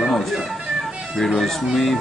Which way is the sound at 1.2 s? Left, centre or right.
Centre.